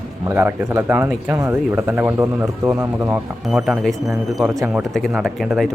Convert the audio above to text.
നമ്മൾ കറക്റ്റ് സ്ഥലത്താണ് നിൽക്കുന്നത്. ഇവിടെ തന്നെ കൊണ്ടുവന്ന് നിർത്തുമെന്ന് നമുക്ക് നോക്കാം. അങ്ങോട്ടാണ് ഗൈസ്, ഞങ്ങൾക്ക് കുറച്ച് അങ്ങോട്ടത്തേക്ക് നടക്കേണ്ടതായിട്ട്.